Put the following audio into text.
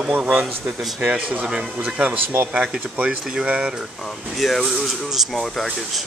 More runs than passes. I mean, was it kind of a small package of plays that you had, or? Yeah, it was a smaller package.